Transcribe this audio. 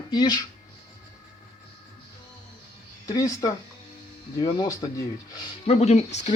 ИЖ 399. Мы будем